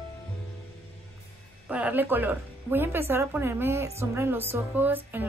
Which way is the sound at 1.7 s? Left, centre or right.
Centre.